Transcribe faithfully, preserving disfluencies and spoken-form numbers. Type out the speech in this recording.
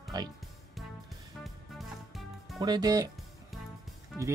はい。これで入れ